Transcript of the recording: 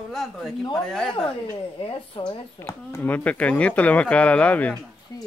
Hablando de aquí para allá. Eso. Muy pequeñito le va a quedar a Lavi. Sí.